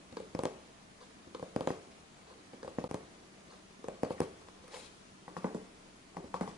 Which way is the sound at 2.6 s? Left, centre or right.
Centre.